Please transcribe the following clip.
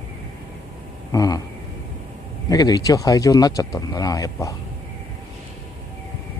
うん。だけど一応廃城になっちゃったんだな、やっぱ。